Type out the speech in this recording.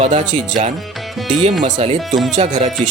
स्वादाची जान, DM मसाले तुमच्या घराची.